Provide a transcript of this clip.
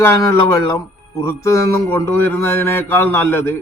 ാനുള്ള വെള്ളം പുറത്തു നിന്നും കൊണ്ടുവരുന്നതിനേക്കാൾ നല്ലത്.